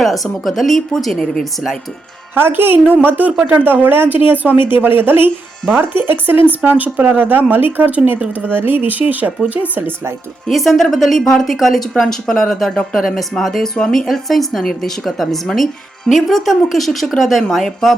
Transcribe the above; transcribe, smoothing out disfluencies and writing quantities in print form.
ಸಮ್ಮುಖದಲ್ಲಿ ಪೂಜೆ ನೆರವೇರಿಸಲಾಯಿತು. ಹಾಗೆಯೇ ಇನ್ನು ಮದ್ದೂರು ಪಟ್ಟಣದ ಹೊಳೆ ಆಂಜನೇಯ ಸ್ವಾಮಿ ದೇವಾಲಯದಲ್ಲಿ ಭಾರತಿ ಎಕ್ಸಲೆನ್ಸ್ ಪ್ರಾಂಶುಪಾಲರಾದ ಮಲ್ಲಿಕಾರ್ಜುನ್ ನೇತೃತ್ವದಲ್ಲಿ ವಿಶೇಷ ಪೂಜೆ ಸಲ್ಲಿಸಲಾಯಿತು. ಈ ಸಂದರ್ಭದಲ್ಲಿ ಭಾರತಿ ಕಾಲೇಜು ಪ್ರಾಂಶುಪಾಲರಾದ doctor MS Mahadeva ಸ್ವಾಮಿ, ಹೆಲ್ತ್ ಸೈನ್ಸ್ನ ನಿರ್ದೇಶಕ ತಮಿಜ್ಮಣಿ, ನಿವೃತ್ತ ಮುಖ್ಯ ಶಿಕ್ಷಕರಾದ ಮಾಯಪ್ಪ.